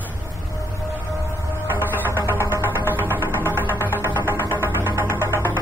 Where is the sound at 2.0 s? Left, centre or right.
Right.